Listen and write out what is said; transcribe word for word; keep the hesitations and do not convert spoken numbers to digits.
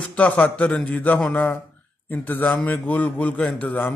शगुफ्ता खातर रंजीदा होना, इंतज़ाम गुल, गुल का इंतज़ाम।